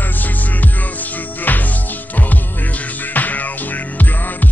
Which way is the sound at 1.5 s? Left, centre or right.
Left.